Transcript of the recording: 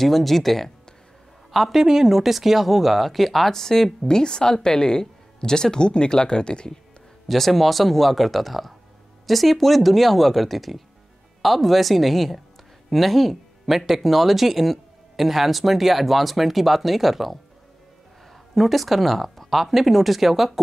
जीवन जीते हैं। आपने भी ये नोटिस किया होगा कि आज से 20 साल पहले जैसे धूप निकला करती थी, जैसे मौसम हुआ करता था, जैसे ये पूरी दुनिया हुआ करती थी, अब वैसी नहीं है। नहीं, मैं टेक्नोलॉजी इन्हांसमेंट या एडवांसमेंट की बात नहीं कर रहा हूं। नोटिस करना आप, आपने भी नोटिस किया होगा।